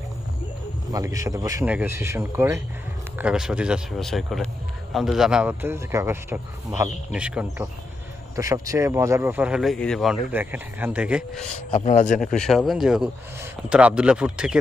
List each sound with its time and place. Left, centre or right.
0.9 s speech: centre
11.7 s a man's voice: left
12.4 s speech: centre